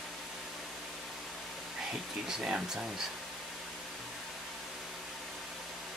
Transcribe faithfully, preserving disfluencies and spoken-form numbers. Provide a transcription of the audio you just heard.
I hate these damn things.